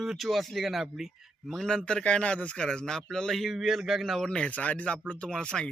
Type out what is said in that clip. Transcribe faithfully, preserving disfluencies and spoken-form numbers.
मिरची वाचली का नाही आपली, मग नंतर काय नादच करायचं ना आपल्याला. ही वेल गगनावर न्यायचं आधीच आपलं तुम्हाला सांगितलं.